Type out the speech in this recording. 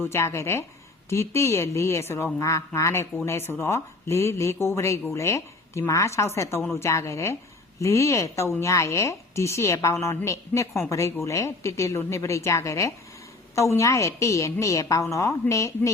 လို့ကြားခဲ့တယ်။ဒီ1ရယ်4ရယ်ဆိုတော့5 5နဲ့9နဲ့ဆိုတော့4 4 9ပရိတ်ကိုလည်းဒီမှာ63လို့ကြားခဲ့တယ်။4ရယ်3ညရယ်ဒီ8ရယ်ပေါင်းတော့2 2ခွန်ပရိတ်ကိုလည်း1 1လို့2ပရိတ်ကြားခဲ့တယ်။3ညရယ်1ရယ်2ရယ်ပေါင်းတော့2 2။